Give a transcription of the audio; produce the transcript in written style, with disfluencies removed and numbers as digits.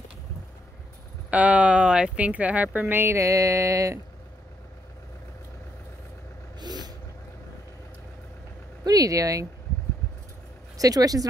Oh, I think that Harper made it. What are you doing? Situation's